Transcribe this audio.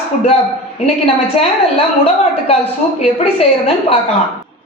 Food hub. இன்னைக்கு நம்ம சேனலில் முடவாட்டுக்கால் சூப் எப்படி செய்யறதுன்னு பார்க்கலாம்.